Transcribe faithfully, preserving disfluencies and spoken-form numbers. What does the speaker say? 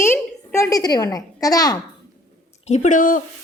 Twenty three ఉన్నాయి కదా. ఇప్పుడు.